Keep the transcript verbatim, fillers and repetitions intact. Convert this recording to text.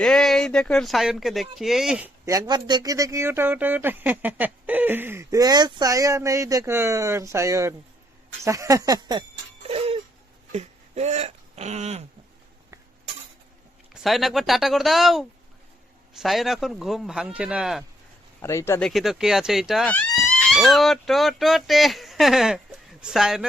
এই দেখুন সায়নকে দেখছি, এই একবার দেখি দেখি, ওটা ওটা ওটা, এ সায়ন, এই দেখুন সায়ন। সায়ন একবার টাটা করে দাও। সায়ন এখন ঘুম ভাঙছে না। আর এইটা দেখি তো কে আছে এইটা, ও টো টো টে সায়ন।